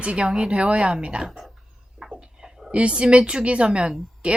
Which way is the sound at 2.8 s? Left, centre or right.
Right.